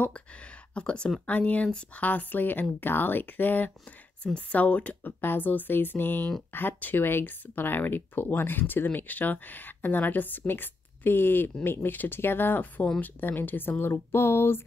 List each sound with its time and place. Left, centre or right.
0.0 s a sound: centre
1.2 s speech: left
5.2 s speech: left